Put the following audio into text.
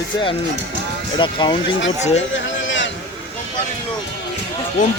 এটা কাউন্টিং করছে।